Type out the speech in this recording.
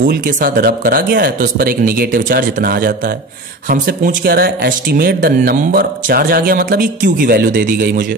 वूल के साथ रब करा गया है तो इस पर एक निगेटिव चार्ज इतना आ जाता है। हमसे पूछ क्या रहा है, estimate the number, charge आ गया मतलब ये क्यू की वैल्यू दे दी गई मुझे।